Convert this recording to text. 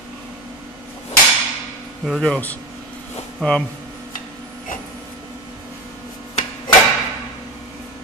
There it goes.